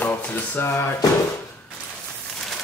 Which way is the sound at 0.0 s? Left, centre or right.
Left.